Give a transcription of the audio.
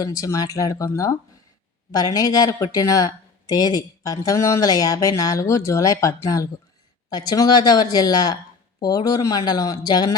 గురించి మాట్లాడుకుందాం. భరణి గారు పుట్టిన తేదీ 1954 జూలై 14, పశ్చిమ గోదావరి జిల్లా పోడూరు మండలం.